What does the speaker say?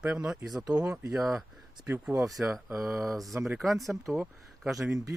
Певно, із-за того я спілкувався з американцем, то каже, він більш.